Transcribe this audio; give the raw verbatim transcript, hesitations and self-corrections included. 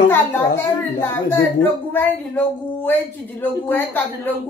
Mẹ́tàlá, mẹ́rìnlá, mẹ́ẹ̀ẹ́dógún, mẹ́rìndínlógún, èjìdínlógún, ẹ̀tàdínlógún.